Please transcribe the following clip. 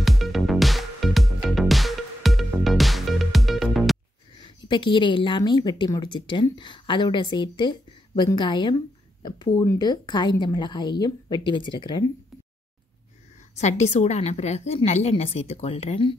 இப்போ கீரை எல்லாமே வெட்டி முடிச்சிட்டேன். அதோட சேர்த்து வெங்காயம், பூண்டு, காய்ந்த மிளகாயையும் வெட்டி வச்சிருக்கிறேன். சட்டி சூடான பிறகு நல்லெண்ணெய் சேர்த்துக்கொள்கிறேன்.